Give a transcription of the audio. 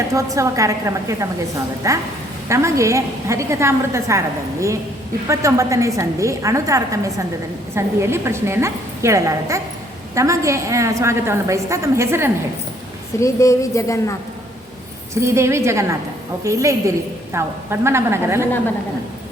ರಥೋತ್ಸವ ಕಾರ್ಯಕ್ರಮಕ್ಕೆ ತಮಗೆ ಸ್ವಾಗತ. ತಮಗೆ ಹರಿಕಥಾಮೃತ ಸಾರದಲ್ಲಿ 29ನೇ ಸಂಧಿ ಅಣುತಾರತಮ್ಯ ಸಂಧಿಯಲ್ಲಿ ಪ್ರಶ್ನೆಯನ್ನು ಕೇಳಲಾಗುತ್ತೆ. ತಮಗೆ ಸ್ವಾಗತವನ್ನು ಬಯಸ್ತಾ ತಮ್ಮ ಹೆಸರನ್ನು ಹೇಳಿ. ಶ್ರೀದೇವಿ ಜಗನ್ನಾಥ್. ಶ್ರೀದೇವಿ ಜಗನ್ನಾಥ. ಓಕೆ, ಇಲ್ಲೇ ಇದ್ದೀರಿ ತಾವು, ಪದ್ಮನಾಭನಗರ. ಪದ್ಮನಾಭನಗರ.